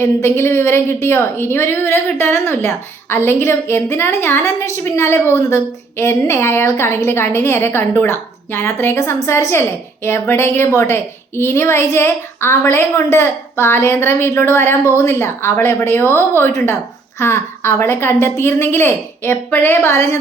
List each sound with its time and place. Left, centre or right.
0.0 s a woman's voice: left